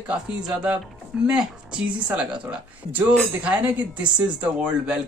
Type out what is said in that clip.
काफी ज्यादा मैं चीजी सा लगा थोड़ा। जो दिखाया ना कि this is the world.